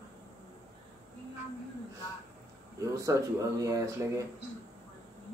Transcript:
Yo, what's up, you ugly ass nigga?